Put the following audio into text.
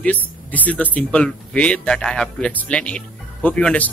This is the simple way that I have to explain it. Hope you understand.